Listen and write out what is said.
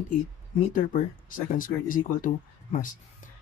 Meter per second squared is equal to mass.